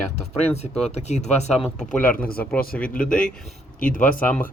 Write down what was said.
То, в принципі, от таких два самих популярних запроси від людей і два самих.